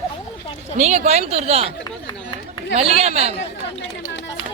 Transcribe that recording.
நீங்க கோயம்புத்தூர் தான் மல்லிகா மேம்.